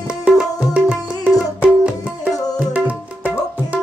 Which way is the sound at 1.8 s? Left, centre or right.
Centre.